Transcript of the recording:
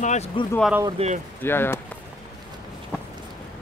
Nice Gurdwara over there. Yeah.